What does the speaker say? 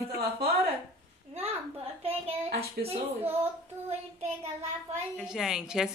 Lá fora? Não, pegar as pessoas? Risoto e pegar lá fora. Gente, essa